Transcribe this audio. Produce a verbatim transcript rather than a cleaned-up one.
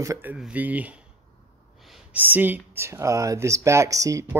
The seat, uh, this back seat.